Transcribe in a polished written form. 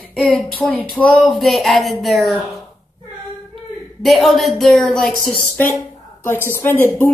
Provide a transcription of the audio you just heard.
In 2012, they added their suspended boom.